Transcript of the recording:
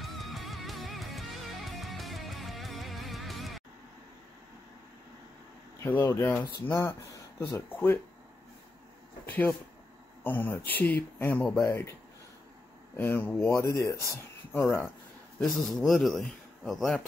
Hello guys, tonight there's a quick tip on a cheap ammo bag and what it is. Alright, this is literally a laptop.